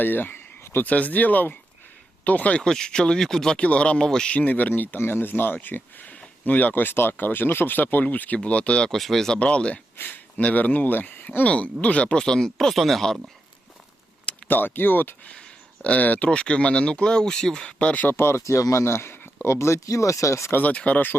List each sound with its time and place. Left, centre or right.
0.0 s a sound: left
0.9 s speech: left
2.6 s speech: centre
3.6 s speech: left
4.4 s speech: left; by 9.0 s centre
9.0 s speech: centre
9.4 s speech: left
10.0 s speech: left
11.4 s speech: left; by 13.1 s centre
14.4 s speech: left
15.3 s speech: left
18.2 s speech: left
18.4 s speech: left
20.6 s speech: left